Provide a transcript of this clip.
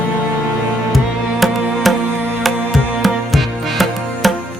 (no speech)